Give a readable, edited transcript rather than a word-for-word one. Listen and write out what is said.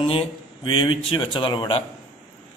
വേവിച്ച് വെച്ചതാണ് ഇവിടെ.